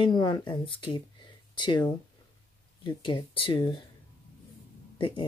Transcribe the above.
One and skip till you get to the